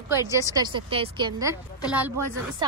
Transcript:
को एडजस्ट कर सकते हैं इसके अंदर। फिलहाल बहुत ज़्यादा।